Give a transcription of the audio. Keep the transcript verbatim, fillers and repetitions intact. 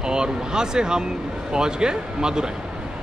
और वहाँ से हम पहुँच गए मदुराई।